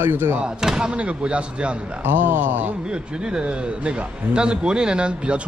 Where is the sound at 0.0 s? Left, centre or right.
Right.